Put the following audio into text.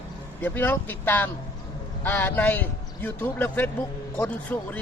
เดี๋ยวพี่น้องติดตาม ใน YouTube และ Facebook คนสุริ